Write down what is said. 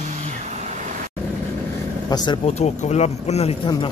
Passade på att torka av lamporna lite.